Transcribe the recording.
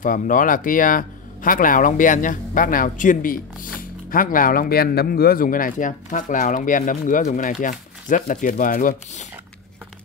Phẩm đó là cái hắc lào long ben nhá. Bác nào chuyên bị hắc lào long ben nấm ngứa dùng cái này cho em. Hắc lào long ben nấm ngứa dùng cái này cho em, rất là tuyệt vời luôn.